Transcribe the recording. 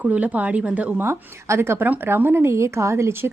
குழுவில் பாடி வந்த உமா அதுக்கப்புறம் ரமணனையே காதலிச்சு.